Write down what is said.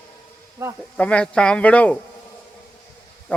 તમે સાંભળો.